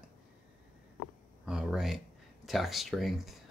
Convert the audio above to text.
All right, attack strength.